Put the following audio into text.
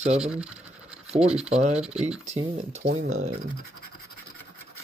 7, 45, 18, and 29.